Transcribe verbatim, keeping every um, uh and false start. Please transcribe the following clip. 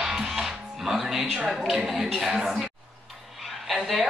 Mother Nature can be a tad And there.